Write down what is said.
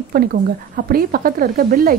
பண்ணிக்கோங்க. அப்படியே பக்கத்தில் இருக்க பெல்.